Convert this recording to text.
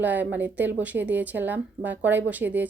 মানে তেল বসিয়ে দিয়েছিলাম বা কড়াই বসিয়ে দিয়েছিলাম।